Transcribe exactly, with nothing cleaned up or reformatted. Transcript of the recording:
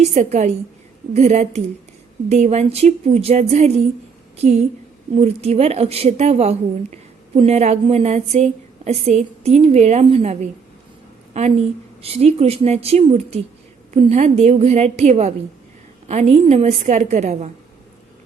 सकाळी घरातील देवांची पूजा झाली की मूर्तीवर अक्षता वाहून पुनरागमनाचे असे तीन वेळा म्हणावे आणि श्रीकृष्णाची मूर्ती पुन्हा देवघरात ठेवावी आणि नमस्कार करावा.